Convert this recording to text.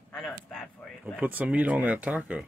I know it's bad for you. Well, put some meat on that taco.